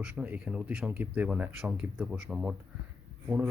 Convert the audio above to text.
প্রশ্ন, এখানে অতি সংক্ষিপ্ত এবং সংক্ষিপ্ত প্রশ্ন মোট 15।